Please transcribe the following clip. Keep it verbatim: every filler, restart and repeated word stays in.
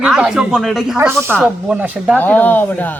সব এটা কি হাসা কথা? সর্বনাশে ডাকাতি। বেটা।